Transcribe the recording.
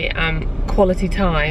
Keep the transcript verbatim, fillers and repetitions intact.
Um, quality time.